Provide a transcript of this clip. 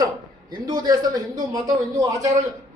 హిందూ దేశంలో హిందూ మతం, హిందూ ఆచారాలు.